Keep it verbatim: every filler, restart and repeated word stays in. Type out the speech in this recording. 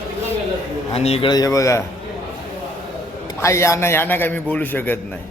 आणि इकडे हे बघा, आई, यांना यांना काय मी बोलू शकत नाही.